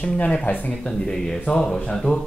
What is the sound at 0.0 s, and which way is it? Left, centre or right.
Speech, left.